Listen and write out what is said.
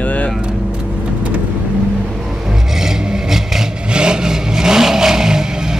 At that.